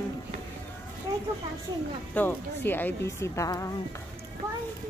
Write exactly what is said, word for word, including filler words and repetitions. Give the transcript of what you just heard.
Ito, C I B C Bank.